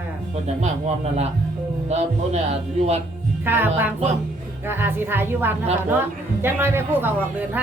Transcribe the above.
เพิ่นอยากมาร่วมนั่นล่ะ แต่เพิ่นเนี่ยอาจจะอยู่วัด ค่ะบางคนก็อาจสิถ่ายอยู่วัดเนาะค่ะเนาะจังน้อยแม่ครู่ก็ออกเดินทาง